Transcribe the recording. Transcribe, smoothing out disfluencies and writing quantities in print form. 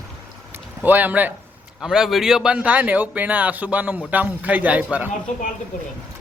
હોય હમણાં હમણાં વિડીયો બંધ થાય ને એવું પીણા આસુબાનું મોટા મુખાઈ જાય પર. મારસો પાલતો કરવાનો.